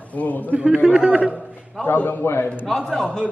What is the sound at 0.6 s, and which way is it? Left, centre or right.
Speech, right.